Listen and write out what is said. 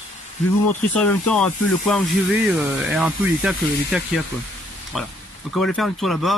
Je vais vous montrer ça en même temps, un peu le coin où je vais et un peu l'état qu'il y a quoi. Voilà. Donc on va aller faire un tour là-bas.